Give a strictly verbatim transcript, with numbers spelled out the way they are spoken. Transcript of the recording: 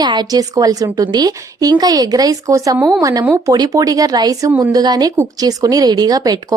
Add చేసుకోవాల్సి ఉంటుంది. ఇంకా ఎగ్ రైస్ కోసము మనము పొడి పొడిగా రైస్ ముందుగానే కుక్ చేసుకుని రెడీగా పెట్టుకో.